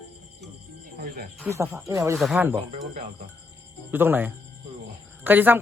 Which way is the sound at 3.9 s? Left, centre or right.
Centre.